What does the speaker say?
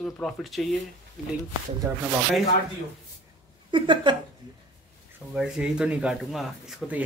तुम्हें प्रॉफिट चाहिए, लिंक चल चल अपना बाप काट दियो। सो गाइस यही तो नहीं काटूंगा इसको तो।